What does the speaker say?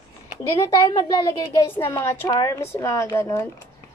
Hindi na tayo maglalagay guys ng mga charms, mga ganon.